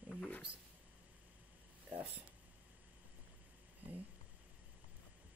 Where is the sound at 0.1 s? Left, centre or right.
Left.